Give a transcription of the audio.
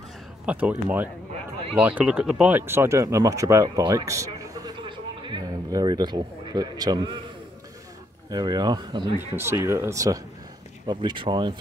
I thought you might like a look at the bikes. I don't know much about bikes, very little, but there we are. I mean, you can see that that's a lovely Triumph.